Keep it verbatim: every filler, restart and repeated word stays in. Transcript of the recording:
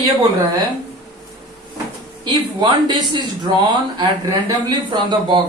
ये बोल रहा है, if one disc is drawn at randomly from the box.